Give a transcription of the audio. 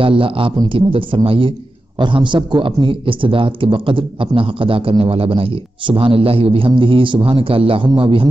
अल्लाह आप उनकी मदद फरमाइए और हम सबको अपनी इस्तिदाअत के बक़द्र अपना हक़ अदा करने वाला बनाइए। सुब्हानअल्लाहि व बिहम्दिही, सुब्हानका अल्लाहुम्मा।